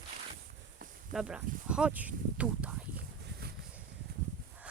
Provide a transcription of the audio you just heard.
Dobra, chodź tutaj.